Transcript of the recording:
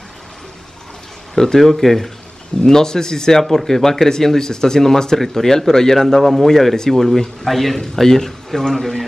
Pero te digo que no sé si sea porque va creciendo y se está haciendo más territorial, pero ayer andaba muy agresivo el güey. Ayer. Ayer. Qué bueno que vinieron.